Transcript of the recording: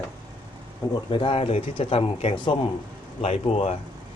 มันอดไม่ได้เลยที่จะทำแกงส้มไหลบัว